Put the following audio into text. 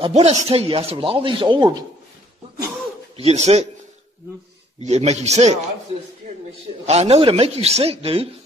What I tell you, I said, with all these orbs, you get sick? Mm-hmm. It make you sick. No, I'm just scared of me shit. I know it'll make you sick, dude.